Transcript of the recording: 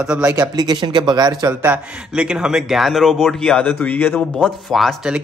मतलब like application के बगैर चलता है, लेकिन हमें गैन रोबोट की आदत हुई है तो वो बहुत फास्ट है।